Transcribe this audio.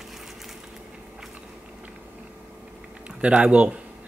That I will